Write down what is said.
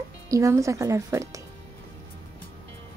Y vamos a jalar fuerte.